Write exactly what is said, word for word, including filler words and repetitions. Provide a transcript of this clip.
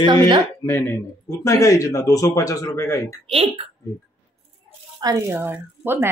मिला? नहीं नहीं नहीं उतना का ही, जितना दो सौ पचास रुपए का एक. एक? एक. अरे यार, बहुत.